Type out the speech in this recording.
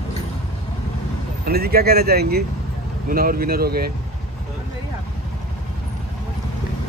सनी जी, क्या कहना चाहेंगे? मुनावर विनर हो गए।